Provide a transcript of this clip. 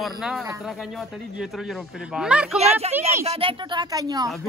Torna a Tracagnotta lì dietro gli rompe le balle. Marco, ma gli ha già detto Tracagnotta.